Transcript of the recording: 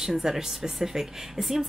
That are specific. It seems